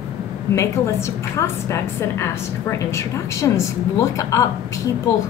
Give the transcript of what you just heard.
Make a list of prospects and ask for introductions. Look up people